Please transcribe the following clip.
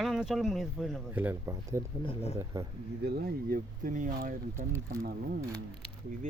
ஆனால் சொல்ல முடியாது போய் என்ன. இல்லை இல்லை, பார்த்து இருந்தால் நல்லது. இதெல்லாம் எத்தனை ஆயிரம் டன் பண்ணாலும் இது.